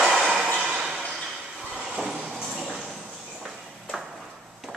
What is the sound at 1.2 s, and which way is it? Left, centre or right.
Train, centre.